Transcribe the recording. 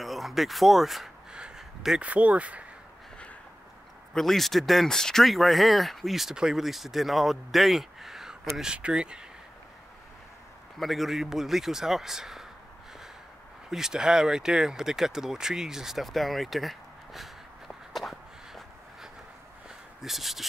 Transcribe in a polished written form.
Big Fourth. Big Fourth. Release the Den Street right here. We used to play Release the Den all day on the street. I'm about to go to your boy Lico's house. We used to have right there, but they cut the little trees and stuff down right there. This is the